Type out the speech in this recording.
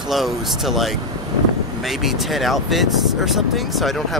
Clothes to like maybe 10 outfits or something, so I don't have